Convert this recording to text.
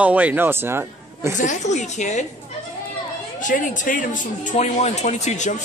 Oh wait, no it's not. Exactly, kid. Channing Tatum's from 21, 22 Jump.